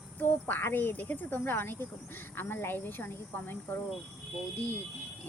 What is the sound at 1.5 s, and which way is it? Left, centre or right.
Speech, left.